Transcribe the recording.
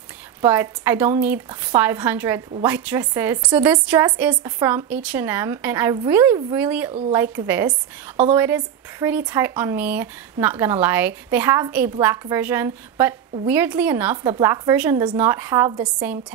But I don't need 500 white dresses. So this dress is from H&M, and I really, really like this, although it is pretty tight on me, not gonna lie. They have a black version, but weirdly enough, the black version does not have the same